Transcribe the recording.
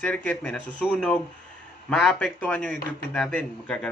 Circuit, may nasusunog, maapektuhan yung equipment natin. Magkakaroon